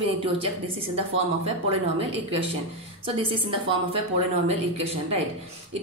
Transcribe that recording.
We need to check this is in the form of a polynomial equation. So this is in the form of a polynomial equation, right?